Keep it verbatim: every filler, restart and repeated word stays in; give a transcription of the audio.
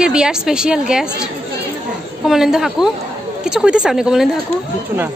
বিয়ার special guest Kamalendu হাকু, কিছু কইতে চাও নি কমলেন্দু হাকু? কিছু না।